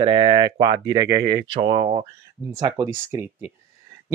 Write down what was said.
Qua a dire che ho un sacco di iscritti.